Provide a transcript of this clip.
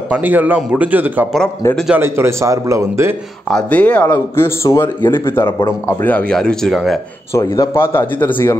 பணிகள்லாம் முடிஞ்சதுக்கப்புறம் நெடுஞ்சாலைத்துறை சார்பில் வந்து அதே அளவுக்கு சுவர் எழுப்பி தரப்படும் அப்படின்னு அவங்க அறிவிச்சிருக்காங்க. ஸோ இதை பார்த்து அஜித் ரசிகர்கள்.